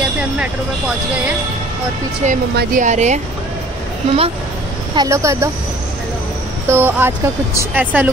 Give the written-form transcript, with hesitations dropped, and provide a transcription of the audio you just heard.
अभी हम मेट्रो में पहुंच गए हैं और पीछे मम्मा जी आ रहे हैं। मम्मा हेलो कर दो। तो आज का कुछ ऐसा लुक।